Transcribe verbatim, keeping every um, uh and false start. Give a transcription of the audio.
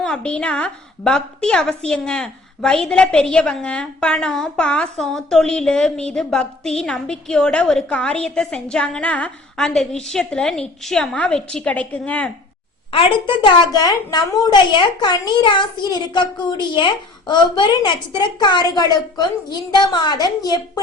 அப்படின்னா பக்தி அவசியங்க. வயதுல பெரியவங்க பணம், பாசம், தொழிலு மீது பக்தி நம்பிக்கையோட ஒரு காரியத்தை செஞ்சாங்கன்னா அந்த விஷயத்துல நிச்சயமா வெற்றி கிடைக்குங்க. அடுத்ததாக நம்முடைய கன்னி ராசியில் இருக்கக்கூடிய ஒவ்வொரு நட்சத்திரக்காரர்களுக்கும் இந்த மாதம் எப்படி